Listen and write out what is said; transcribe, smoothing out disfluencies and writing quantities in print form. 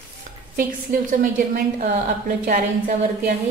Fix स्लीवचं measurement आपलं 4 इंचावरती आहे.